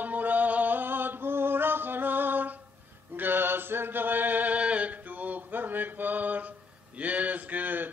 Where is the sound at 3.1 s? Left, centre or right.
Right.